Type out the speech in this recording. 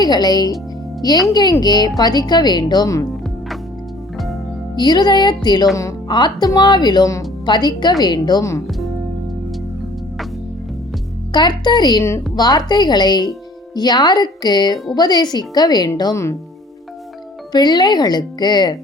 வார்த்தைகளை எங்கெங்கே பதிக்க வேண்டும்? இருதயத்திலும் ஆத்துமாவிலும் பதிக்க வேண்டும். கர்த்தரின் வார்த்தைகளை யாருக்கு உபதேசிக்க வேண்டும்? பிள்ளைகளுக்கு.